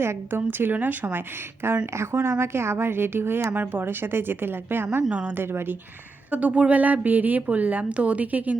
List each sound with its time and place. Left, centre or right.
0.0 s speech: right
1.6 s speech: right
3.5 s speech: right
5.0 s a woman's voice: right
5.4 s speech: right
6.3 s a woman's voice: right